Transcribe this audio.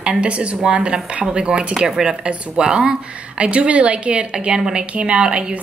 And this is one that I'm probably going to get rid of as well. I do really like it. Again, when it came out, I used